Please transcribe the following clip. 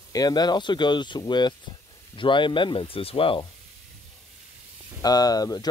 And that also goes with dry amendments as well. Dry